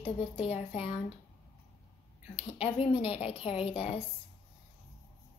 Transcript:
If they are found. Every minute I carry this.